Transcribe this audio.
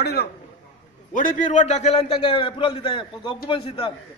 ODP road दाखयला आनी तांकां एप्रुवल दिता, ऑक्युपन्सी दिता.